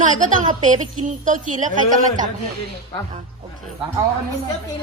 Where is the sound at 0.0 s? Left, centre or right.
Right.